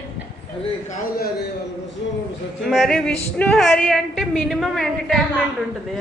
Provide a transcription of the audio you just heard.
అరే కాదులే, అరే వాళ్ళు ముసలి. మరి విష్ణు హరి అంటే మినిమం ఎంటర్టైన్మెంట్ ఉంటుంది.